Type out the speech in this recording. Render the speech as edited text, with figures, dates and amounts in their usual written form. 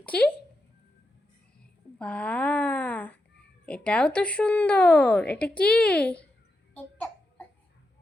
কি? বাহ, এটাও তো সুন্দর। এটা কি? এটা।